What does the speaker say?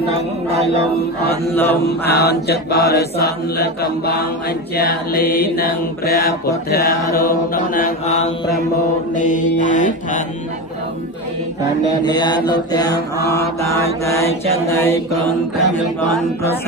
នឹងដោយលំអន់លំអោនចិត្តបរិសុទ្ធលើកំបងអញ្ជលីនិងព្រះពុទ្ធរូបតំណាងអង្គព្រះមុនីឋានតែអ្នកលោកទាំងអស់ដោយតែចនៃគុណព្រះមានបុណ្យប្រ។